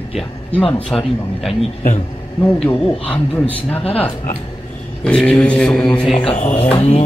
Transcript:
いや、今のサラリーマンみたいに農業を半分しながら自給自足の生活をしたり。